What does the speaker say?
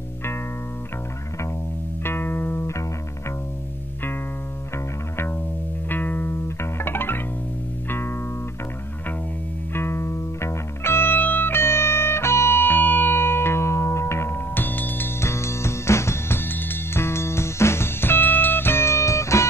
(no speech)